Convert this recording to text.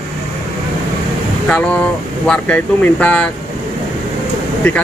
Kalau warga itu minta.